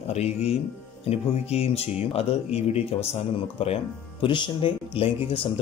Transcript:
അറിയുകയും അനുഭവിക്കുകയും ചെയ്യും. അത് ഈ വീഡിയോയ്ക്ക് അവസാനം നമുക്ക് പറയാം. പുരുഷന്റെ ലൈംഗിക